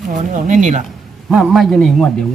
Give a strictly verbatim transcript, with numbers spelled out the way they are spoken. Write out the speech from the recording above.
อ๋อนี่ออกนี่นี่ล่ะ มามาอยู่นี่งวดเดียว